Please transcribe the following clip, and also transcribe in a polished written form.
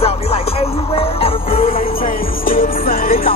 Out. They like, hey, you where? Attitude ain't changed, still the same. They thought.